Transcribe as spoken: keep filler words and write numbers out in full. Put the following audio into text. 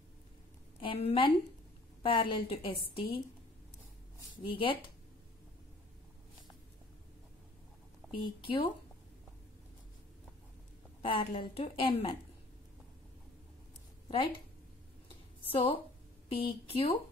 M N parallel to S T, we get P Q parallel to M N, right? So P Q.